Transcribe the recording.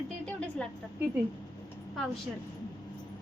ते तेवढेच लागतात. किती? पावशेर.